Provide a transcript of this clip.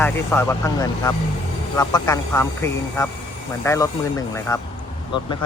ที่ซอยวัดพระเงินครับ รับประกันความคลีนครับ เหมือนได้รถมือหนึ่งเลยครับ รถไม่ค่อย